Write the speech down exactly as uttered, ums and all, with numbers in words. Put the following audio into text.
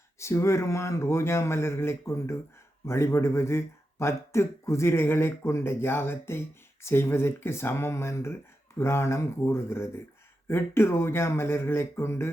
சிவபெருமான் ரோஜா மலர்களை கொண்டு வழிபடுவது பத்து குதிரைகளை கொண்ட யாகத்தை செய்வதற்கு சமம் என்று புராணம் கூறுகிறது. எட்டு ரோஜா மலர்களை கொண்டு.